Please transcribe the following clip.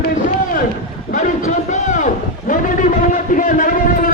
మరి చూద్దాం. మొదటి బహుమతిగా 40,000.